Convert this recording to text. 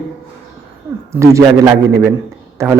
দুইটি আগে লাগিয়ে নেবেন, তাহলে।